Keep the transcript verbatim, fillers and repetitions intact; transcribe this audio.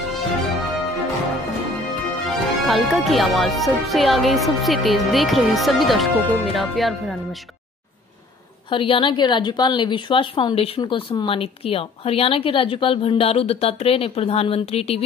कालका की आवाज़ सबसे आगे सबसे तेज देख रहे सभी दर्शकों को मेरा प्यार भरा नमस्कार। हरियाणा के राज्यपाल ने विश्वास फाउंडेशन को सम्मानित किया। हरियाणा के राज्यपाल बंडारू दत्तात्रेय ने प्रधानमंत्री टीबी।